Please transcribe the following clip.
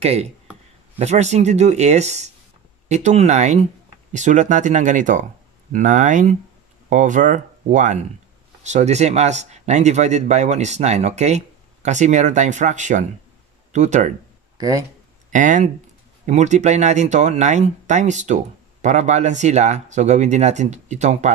Okay, the first thing to do is, itong 9, isulat natin ng ganito. 9 over 1. So, the same as 9 divided by 1 is 9, okay? Kasi meron tayong fraction, 2/3, okay? And, i-multiply natin to 9 times 2. Para balance sila, so gawin din natin itong.